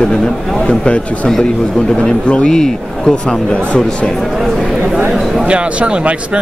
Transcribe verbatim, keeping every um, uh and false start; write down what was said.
In it compared to somebody who's going to be an employee co-founder, so to say? Yeah, certainly my experience.